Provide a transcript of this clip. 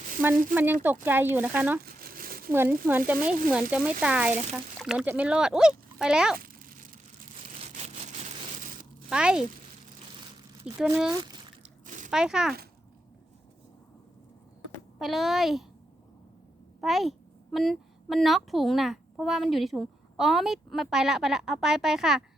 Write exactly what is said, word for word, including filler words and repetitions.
มันมันยังตกใจอยู่นะคะเนาะ เหมือนเหมือนจะไม่เหมือนจะไม่ตายนะคะ เหมือนจะไม่รอด อุ้ยไปแล้ว ไป อีกตัวหนึ่งไปค่ะ ไปเลย ไป มันมันน็อกถุงนะเพราะว่ามันอยู่ในถุง อ๋อไม่ไม่ไปละไปละเอาไปไปค่ะ